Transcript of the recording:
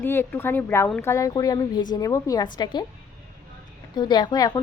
দিয়ে একটুখানি brown colour করে আমি ভেজে নেব পেঁয়াজটাকে। তো দেখো এখন।